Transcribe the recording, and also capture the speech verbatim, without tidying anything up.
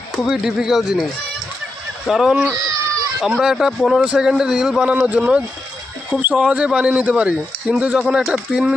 খুবই ডিফিকাল্ট জিনিস, কারণ আমরা একটা পনেরো সেকেন্ডের রিল বানানোর জন্য খুব সহজে বানিয়ে নিতে পারি, কিন্তু যখন একটা তিন।